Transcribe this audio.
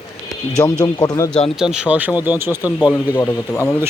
জমজম কটনের জানি চান সরাসরি আমার দোকান চলে আসতেন, বলেন কিন্তু অর্ডার করতে হবে। আমরা কিন্তু।